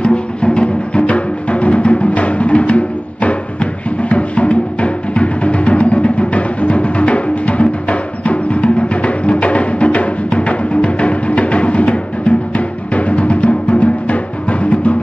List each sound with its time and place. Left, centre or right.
0.0 s music: left